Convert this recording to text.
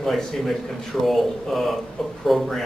Glycemic control program.